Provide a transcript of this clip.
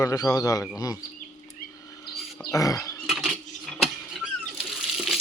সহ দেওয়া লাগবে।